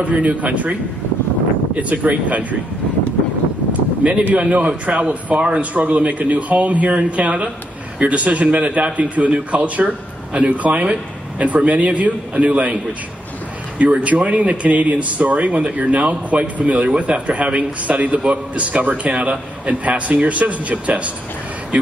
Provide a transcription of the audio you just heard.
Your new country. It's a great country. Many of you I know have traveled far and struggled to make a new home here in Canada. Your decision meant adapting to a new culture, a new climate, and for many of you, a new language. You are joining the Canadian story, one that you're now quite familiar with after having studied the book Discover Canada and passing your citizenship test. You